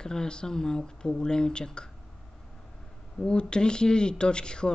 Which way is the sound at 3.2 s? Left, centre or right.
Centre.